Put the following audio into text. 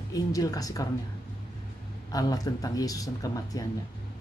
Injil kasih karunia Allah tentang Yesus dan kematiannya.